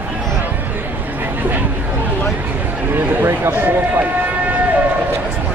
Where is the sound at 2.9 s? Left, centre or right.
Right.